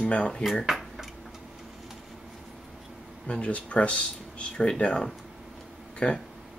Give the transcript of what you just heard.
Mount here and just press straight down. Okay.